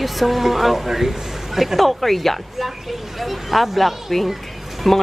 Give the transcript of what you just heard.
Yung mga TikToker yan. Ah, Blackpink. Mga